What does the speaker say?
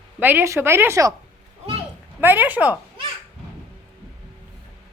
বাইরে এসো, বাইরে এসো, বাইরে এসো।